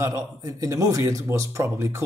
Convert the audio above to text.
In the movie, it was probably cool.